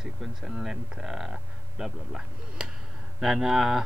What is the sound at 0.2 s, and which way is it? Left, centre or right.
Speech, centre.